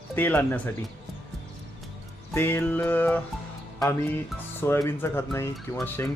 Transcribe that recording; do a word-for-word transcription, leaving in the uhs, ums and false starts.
तेल आणण्यासाठी. तेल अं, आम्ही सोयाबीनचं खात नाही किंवा शेंग.